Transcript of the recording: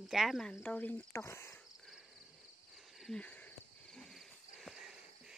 Chả mà tao lên to.